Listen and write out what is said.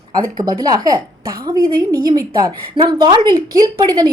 அதற்கு பதிலாக தாவீதை நியமித்தார். நம் வாழ்வில் கீழ்ப்படிதல்.